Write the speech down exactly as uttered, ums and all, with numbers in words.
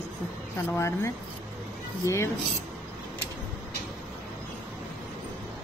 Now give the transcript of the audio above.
सलवार में जेब।